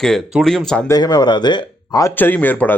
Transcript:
துளியும் சந்தேகமே வராது, ஆச்சரியம் ஏற்படாது.